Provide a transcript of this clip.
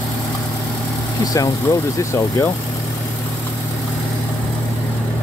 She sounds well, does this old girl.